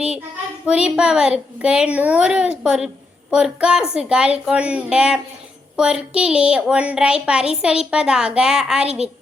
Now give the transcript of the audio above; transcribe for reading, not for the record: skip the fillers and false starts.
புரிபவருக்கு 100 பொற்காசுகள் கொண்ட பொற்கிழி ஒன்றைப் பரிசளிப்பதாக அறிவித்தார்.